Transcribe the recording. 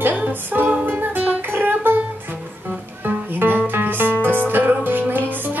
Словно акробат, и надпись «Осторожно, листа».